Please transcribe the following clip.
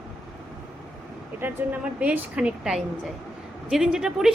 এটার জন্য আমার বেশ খানিক টাইম যায়। যেদিন যেটা পরি।